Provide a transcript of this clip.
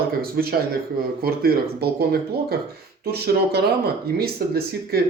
В звичайних квартирах в балконних блоках тут широка рама і місце для сітки.